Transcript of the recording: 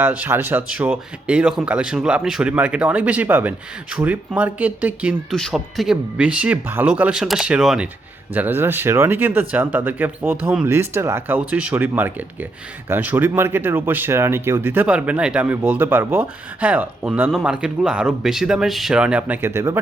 750 এইরকম কালেকশনগুলো আপনি শরীফ মার্কেটে অনেক বেশি পাবেন। শরীফ মার্কেটে কিন্তু সবথেকে বেশি ভালো কালেকশনটা শেরওয়ানির। যারা যারা শেরওয়ানি কিনতে চান তাদেরকে প্রথম লিস্টে রাখা উচিত শরীফ মার্কেটকে, কারণ শরীফ মার্কেটের উপর শেরওয়ানি কেউ দিতে পারবে না, এটা আমি বলতে পারবো। হ্যাঁ, অন্যান্য মার্কেটগুলো আরও বেশি দামের শেরওয়ানি আপনাকে দেবে, বাট।